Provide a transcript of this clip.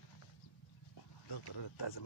الأخضر ده بتاع زمان.